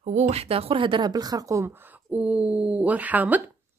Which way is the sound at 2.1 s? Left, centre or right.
Centre.